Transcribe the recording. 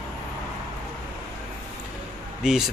Di